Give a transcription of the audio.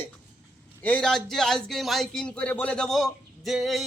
এই রাজ্যে আজকে মাইকিং করে বলে দেব যে এই।